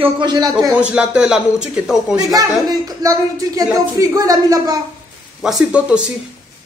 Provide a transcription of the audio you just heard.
Au congélateur. Au congélateur, la nourriture qui était au congélateur. Regarde la nourriture qui était au frigo, il a mis là-bas. Voici d'autres aussi.